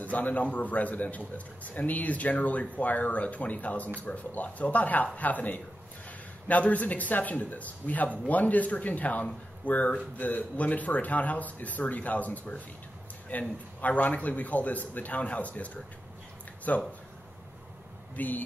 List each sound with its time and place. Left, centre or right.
0.0 s a man's voice: left
18.1 s speech: left